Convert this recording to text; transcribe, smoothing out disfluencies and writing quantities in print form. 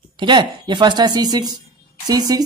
ठीक है, ये फर्स्ट है C6।